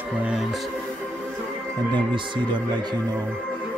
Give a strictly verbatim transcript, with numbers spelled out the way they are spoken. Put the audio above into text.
Friends, and then we see them like, you know.